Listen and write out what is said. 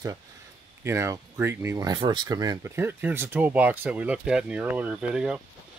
To, you know, greet me when I first come in. But here's the toolbox that we looked at in the earlier video.